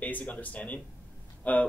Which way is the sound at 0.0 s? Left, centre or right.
Left.